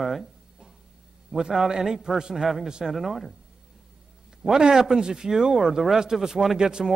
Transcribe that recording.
Without any person having to send an order? What happens if you or the rest of us want to get some